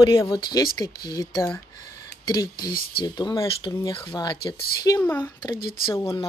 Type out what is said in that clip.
Вот есть какие-то три кисти. Думаю, что мне хватит. Схема традиционно.